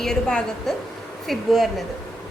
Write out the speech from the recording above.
ഈ ഒരു ഭാഗത്ത് സിബ് വരുന്നത്.